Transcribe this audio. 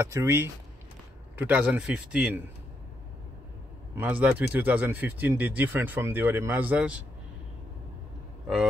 3 2015. Mazda 3 2015, they're different from the other Mazdas.